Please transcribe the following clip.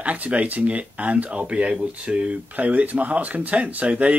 Activating it, and I'll be able to play with it to my heart's content. So there you